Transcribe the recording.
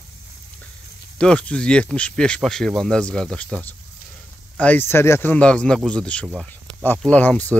475 baş heyvandır, əziz qardaşlar. Əksəriyyətinin də ağzında quzu dişi var. Bax, bunlar hamısı.